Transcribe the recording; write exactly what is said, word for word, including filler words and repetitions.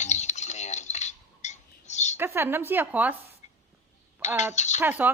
แม่น กระสันน้ำเชี่ยขอเอ่อถ้าสอง